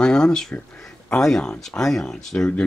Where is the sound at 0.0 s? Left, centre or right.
Centre.